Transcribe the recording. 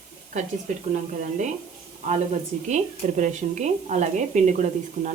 Cut చేసి పెట్టుకున్నాం కదండి ఆలు బజ్జీకి ప్రిపరేషన్కి. అలాగే పిండి కూడా తీసుకున్నాను.